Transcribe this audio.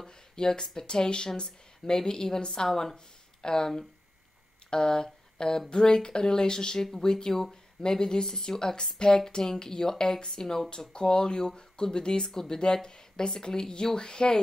your expectations, maybe even someone break a relationship with you. Maybe this is you expecting your ex, you know, to call you. Could be this, could be that. Basically, you hate.